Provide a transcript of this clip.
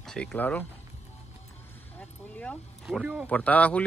Sí, claro. A ver, Julio. Julio. Portada, Julio.